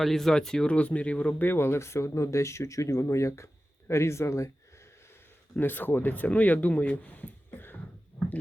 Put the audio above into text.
Реалізацію розмірів робив, але все одно десь чуть-чуть воно як різали, не сходиться. Ну, я думаю,